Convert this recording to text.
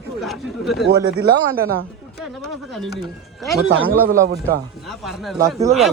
बोले दिला मांड्या ना, मग चांगला तुला बुट्टा लागतील.